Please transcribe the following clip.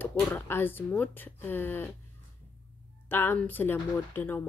ጥቁር አዝሙድ ጣዕም ስለምወድ ነው።